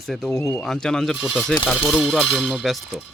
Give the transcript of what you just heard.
তো ও আনচান আনচান করতেছে, তারপরেও উড়ার জন্য ব্যস্ত।